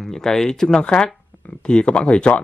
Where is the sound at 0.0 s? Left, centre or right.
Centre.